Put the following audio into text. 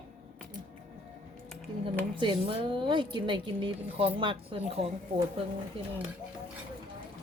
กินขนมเส้นเอ้ยกินไหนกินดีเป็นของมักเพิ่นของโปรดเพิ่นพี่น้อง